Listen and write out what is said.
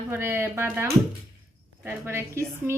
তারপরে বাদাম, তারপরে কিশমিশ।